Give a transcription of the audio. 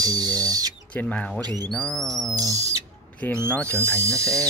Thì trên mào thì nó khi nó trưởng thành nó sẽ.